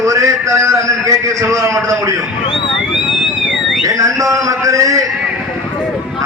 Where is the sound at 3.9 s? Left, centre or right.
Right.